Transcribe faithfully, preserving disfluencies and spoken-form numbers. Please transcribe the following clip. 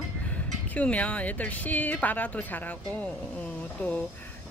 키우면 얘들 씨 발아도 잘하고, 어, 또.